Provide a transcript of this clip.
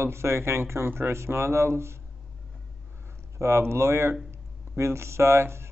Also, you can compress models to have lower build size.